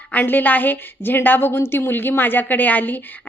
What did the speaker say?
आणलेला आहे. झेंडा बघून ती मुलगी माझ्याकडे आली.